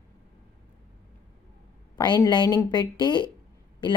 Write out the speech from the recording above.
పైన లైనింగ్ పెట్టి ఇలా.